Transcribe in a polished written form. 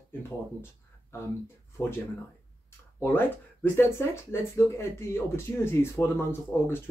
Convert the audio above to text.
important for Gemini. All right, with that said, let's look at the opportunities for the month of August.